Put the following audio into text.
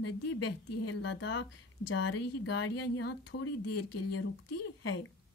नदी बहती है। लद्दाख जा रही गाड़ियां यहाँ थोड़ी देर के लिए रुकती है।